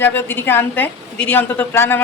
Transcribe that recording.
যাবে দিদিকে আনতে। দিদি অন্তত প্রাণ আমার।